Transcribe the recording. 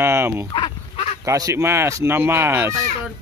Kasih Mas, 6 Mas.